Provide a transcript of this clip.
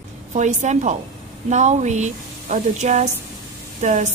For example, now we adjust the